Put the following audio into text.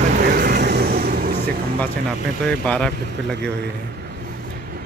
इससे खंबा से नापें तो ये 12 फीट पे लगे हुए हैं।